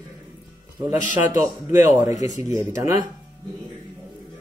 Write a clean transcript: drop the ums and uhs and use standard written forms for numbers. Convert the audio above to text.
L'ho lasciato 2 ore che si lievitano, eh.